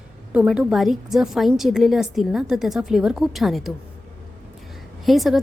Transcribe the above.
Tomato बारीक जर fine चिरलेले असतील ना, तर त्याचा फ्लेवर खूप छान येतो. हे सगळं.